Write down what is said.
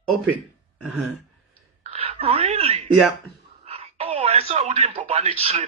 Open. Really? Yeah. Oh, ɛsɛ wode mpaboa no kyerɛ.